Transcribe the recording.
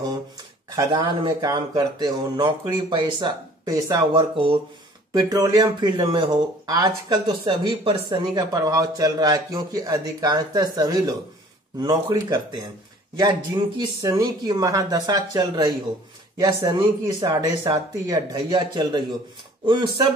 हो, खदान में काम करते हो, नौकरी पैसा वर्क हो, पेट्रोलियम फील्ड में हो, आजकल तो सभी पर शनि का प्रभाव चल रहा है, क्योंकि अधिकांशतः सभी लोग नौकरी करते हैं, या जिनकी शनि की महादशा चल रही हो या शनि की साढ़े साती या ढैया चल रही हो, उन सब।